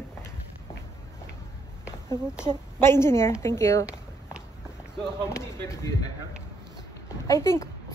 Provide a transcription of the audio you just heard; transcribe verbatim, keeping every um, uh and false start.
I will check. Bye, engineer. Thank you. So how many beds do you have? I think.